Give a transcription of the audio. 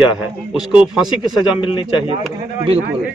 है उसको फांसी की सजा मिलनी चाहिए। बिल्कुल।